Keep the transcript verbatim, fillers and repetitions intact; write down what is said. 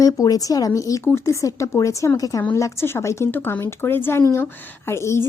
হয়ে পড়েছি। আর আমি এই কুর্তি সেটটা পরেছি, আমাকে কেমন লাগছে সবাই কিন্তু কমেন্ট করে জানিও। আর এই যে।